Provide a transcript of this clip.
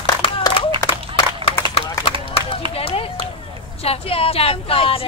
No. Did you get it? Jeff got it.